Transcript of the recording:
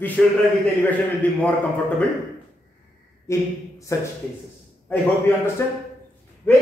Visual drive with elevation will be more comfortable in such cases. I hope you understand.